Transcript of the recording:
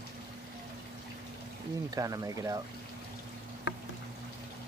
You can kind of make it out.